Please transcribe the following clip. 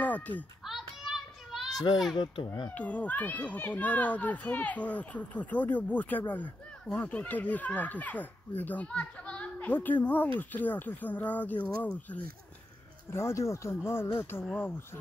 Plati. Sve i gotovo, ja. To što ako ne radi, što su oni obustavljali, ono to tebi isplati sve u jedan put. Zatim Austrija, što sam radio u Austriji, radio sam 2 leta u Austriji.